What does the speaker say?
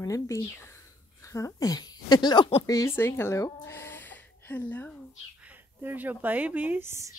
Morning, Bee. Hi. Hello. Are you saying hello? Hello. There's your babies.